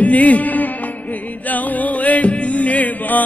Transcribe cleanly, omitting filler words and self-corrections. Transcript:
يدوبني.